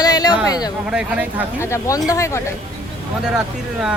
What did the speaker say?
এলেও পেয়ে যাবো। আমরা এখানেই থাকি। আচ্ছা, বন্ধ হয় কটায়? আমাদের রাত্রির।